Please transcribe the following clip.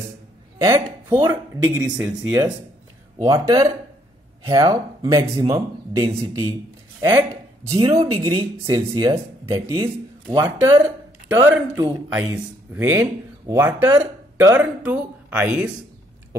At 4 degree Celsius, water have maximum density. At 0 degree Celsius, that is water turn to ice. When water turn to ice,